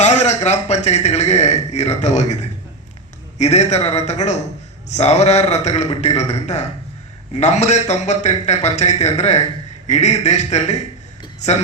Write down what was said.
ಸಾವಿರ ಗ್ರಾಮ ಪಂಚಾಯಿತಿಗಳಿಗೆ ಈ ರಥ ಹೋಗಿದೆ. ಇದೇ ಥರ ರಥಗಳು ಸಾವಿರಾರು ರಥಗಳು ಬಿಟ್ಟಿರೋದ್ರಿಂದ ನಮ್ಮದೇ 98ನೇ ಪಂಚಾಯಿತಿ ಅಂದರೆ ಇಡೀ ದೇಶದಲ್ಲಿ.